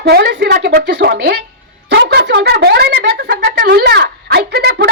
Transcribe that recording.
Police ಇಲಾಖೆ ಬೊಚ್ಚಿ ಸ್ವಾಮಿ ಚೌಕಾಸಿ ಅಂತ ಬೋಳನೆ ಬೇತ ಸಂಘಟನೆ ಇಲ್ಲ ಐಕನೆ.